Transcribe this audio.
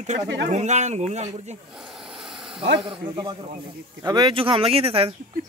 घूम जाना गुरुजी। अबे जुकाम लगी थी शायद।